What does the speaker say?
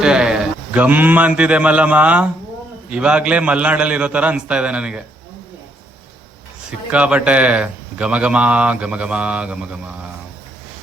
Gum ಅಂತಿದೆ ಮಲ್ಲಮ್ಮ. ಇವಾಗ್ಲೇ ಮಲ್ನಾಡಲ್ಲಿ ಇರೋ ತರ ಅನ್ಸ್ತಾ ಇದೆ ನನಗೆ. ಸಿಕ್ಕಾಪಟ್ಟೆ ಘಮ ಘಮ ಘಮ ಘಮ ಘಮ ಘಮ.